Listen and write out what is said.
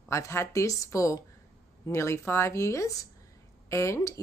I've had this for nearly 5 years and